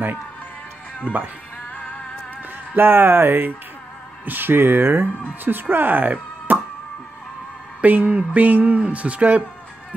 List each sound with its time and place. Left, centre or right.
2.7 s speech: right
7.8 s speech: right